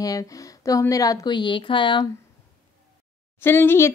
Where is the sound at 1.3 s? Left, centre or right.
Left.